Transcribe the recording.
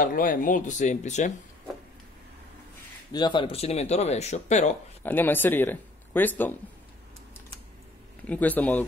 È molto semplice, bisogna fare il procedimento rovescio, però andiamo a inserire questo in questo modo.